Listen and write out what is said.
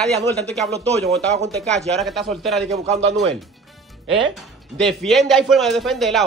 De Anuel, tanto que habló Toyo cuando estaba con Tekashi, ahora que está soltera, dice que buscando a Anuel. ¿Eh? Defiende, hay forma de defenderla.